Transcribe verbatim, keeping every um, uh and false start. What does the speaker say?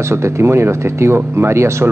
Testimonio de los testigos María Sol.